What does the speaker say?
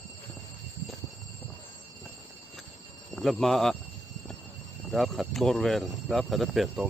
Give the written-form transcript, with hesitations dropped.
La hma a dar khat bawr vel dar khat a pel tawh.